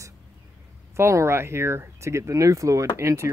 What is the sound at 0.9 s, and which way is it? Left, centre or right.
Speech, right.